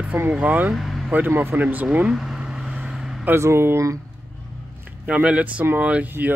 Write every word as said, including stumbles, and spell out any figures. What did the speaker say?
Vom Ural, heute mal von dem Sohn. Also, wir haben ja letztes Mal hier